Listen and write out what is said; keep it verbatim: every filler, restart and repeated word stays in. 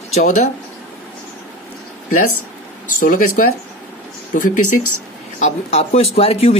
चौदह प्लस सोलह का square to fifty six. अब आपको स्क्वायर क्यूब।